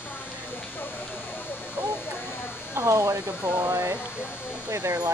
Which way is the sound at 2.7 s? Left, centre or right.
Right.